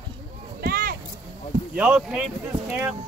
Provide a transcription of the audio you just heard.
Y'all came to this camp.